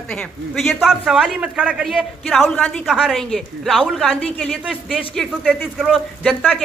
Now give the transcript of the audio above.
हैं। तो ये तो आप सवाल ही मत खड़ा करिए कि राहुल गांधी कहाँ रहेंगे। राहुल गांधी के लिए तो इस देश की 133 करोड़ जनता के।